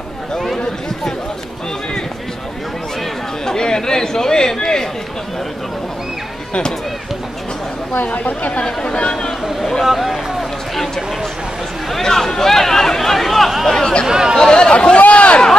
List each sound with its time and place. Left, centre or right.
3.4 s chatter: left
7.9 s speech: left
8.6 s speech: left
9.8 s speech: centre
12.0 s speech: centre
14.0 s speech: right
14.3 s speech: left
15.0 s speech: left